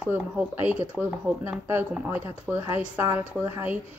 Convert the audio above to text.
ធ្វើម្ហូបអីក៏ធ្វើម្ហូបហ្នឹងទៅកុំឲ្យថាធ្វើឲ្យសល់ធ្វើឲ្យ។